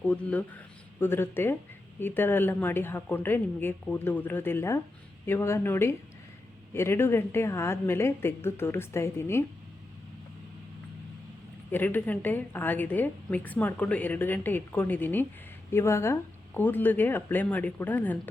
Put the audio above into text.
ಕೂದಲು ಉದುರುತ್ತೆ. ಈ ಥರ ಎಲ್ಲ ಮಾಡಿ ಹಾಕ್ಕೊಂಡ್ರೆ ನಿಮಗೆ ಕೂದಲು ಉದುರೋದಿಲ್ಲ. ಇವಾಗ ನೋಡಿ, 2 ಗಂಟೆ ಆದಮೇಲೆ ತೆಗೆದು ತೋರಿಸ್ತಾ ಇದ್ದೀನಿ. 2 ಗಂಟೆ ಆಗಿದೆ. ಮಿಕ್ಸ್ ಮಾಡಿಕೊಂಡು 2 ಗಂಟೆ ಇಟ್ಕೊಂಡಿದ್ದೀನಿ. ಇವಾಗ ಕೂದಲಿಗೆ ಅಪ್ಲೈ ಮಾಡಿ ಕೂಡ ನಾನು.